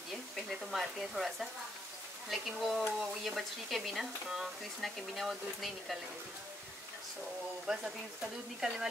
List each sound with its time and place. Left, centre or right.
0.5 s speech: centre
7.6 s speech: centre